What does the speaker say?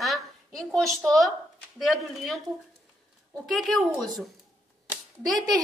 Tá? Encostou, dedo limpo. O que que eu uso?